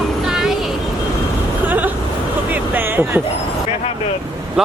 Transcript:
ไกล เขาบีบแต่ แม่ห้ามเดิน